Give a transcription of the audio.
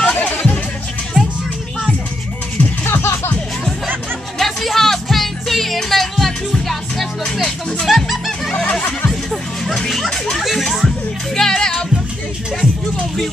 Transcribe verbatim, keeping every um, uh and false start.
Make sure you pop it. Now see how it came to you and made it look like you got special effects. I'm doing it. You got that? You gonna be.